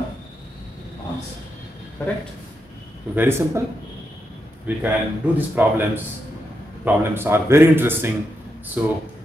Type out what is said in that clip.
Answer. Correct? Very simple. We can do these problems. Problems are very interesting. So.